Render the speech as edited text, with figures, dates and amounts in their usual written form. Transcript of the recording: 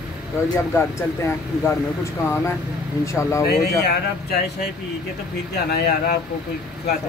तो जी अब घर चलते हैं, घर में कुछ काम है इंशाल्लाह। वो नहीं यार, अब चाय शाय पी के तो फिर जाना है यार, आपको कोई।